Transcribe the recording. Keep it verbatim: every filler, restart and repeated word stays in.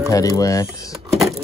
Paddywax.